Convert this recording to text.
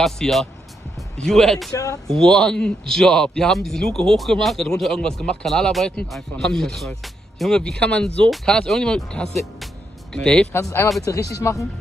Das hier. You had one job. Die haben diese Luke hochgemacht, darunter irgendwas gemacht, Kanalarbeiten. Einfach haben die Junge, wie kann man so? Kann das irgendjemand? Kannst du, Nee. Dave, kannst du es einmal bitte richtig machen?